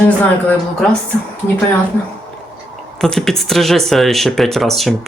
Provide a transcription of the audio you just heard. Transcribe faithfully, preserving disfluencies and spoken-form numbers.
Не знаю, коли я буду краситься, непонятно. Та ти підстрижешся ще п'ять разів, чим